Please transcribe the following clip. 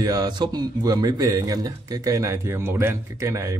Thì shop vừa mới về anh em nhé. Cái cây này thì màu đen, cái cây này.